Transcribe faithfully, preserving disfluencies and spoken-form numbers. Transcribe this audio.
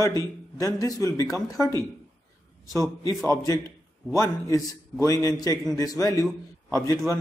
thirty, then this will become thirty. So if object one is going and checking this value, object one.